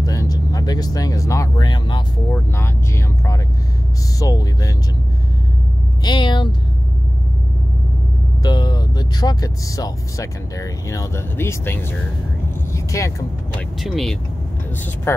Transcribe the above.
The engine. My biggest thing is not Ram, not Ford, not GM product, solely the engine. And the truck itself, secondary. You know, these things are, you can't, like, to me, this is